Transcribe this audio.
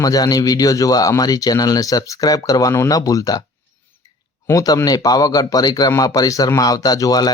મજાની વિડીયો જોવા અમારી ચેનલને સબસ્ક્રાઇબ કરવાનું ન ભૂલતા. હું તમને પાવાગઢ પરિક્રમા પરિસરમાં આવતા જોવાલાયક.